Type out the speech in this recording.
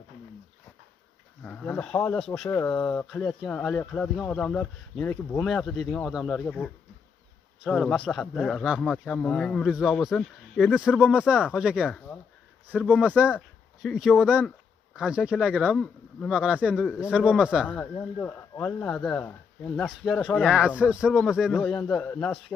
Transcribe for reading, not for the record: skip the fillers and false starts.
Endi xolis o'sha qilayotgan, haligi qiladigan odamlar meniki bo'lmayapti deydigan odamlarga bu chiroyli maslahatda. Rahmat, kam bo'lmang, umringiz uzoq bo'lsin. Endi sir bo'lmasa, hoji aka, sir bo'lmasa shu ikkovidan qancha kilogramm nima qilasiz endi sir bo'lmasa? Endi olinadi. Endi nasibga yarasha olamiz. Ya, sir bo'lmasa endi. Yo'q, endi nasibga.